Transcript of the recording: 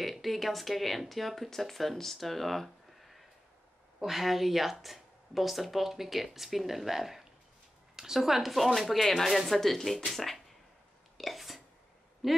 Det är ganska rent. Jag har putsat fönster och härjat. Borstat bort mycket spindelväv. Så skönt att få ordning på grejerna och rensat ut lite sådär. Yes. Nu.